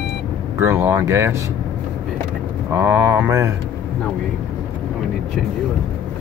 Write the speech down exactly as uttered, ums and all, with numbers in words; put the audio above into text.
Running low on gas. Yeah. Oh man. Now we now we need to change the oil.